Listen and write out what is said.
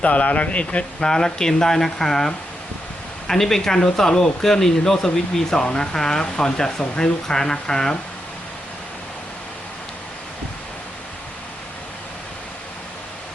ต่อร้านรักเกมได้นะครับ อันนี้เป็นการทดสอบระบบเครื่อง Nintendo Switch V2 นะครับก่อนจัดส่งให้ลูกค้านะครับ